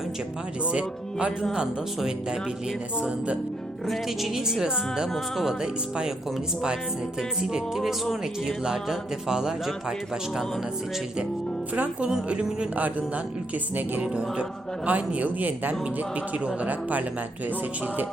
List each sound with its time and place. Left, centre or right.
0.6 s speech: right
3.8 s music: centre
8.4 s speech: centre
11.7 s speech: right
14.0 s speech: right
14.8 s a man's voice: right